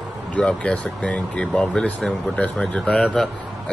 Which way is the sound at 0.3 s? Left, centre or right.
Centre.